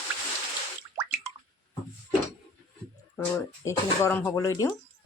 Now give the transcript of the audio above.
আৰু এইখিনি গৰম হ'বলৈ দিওঁ।